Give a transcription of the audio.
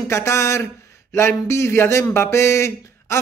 Qatar, la envidia de Mbappé.